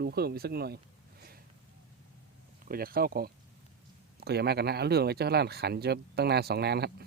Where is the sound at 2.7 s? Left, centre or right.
Right.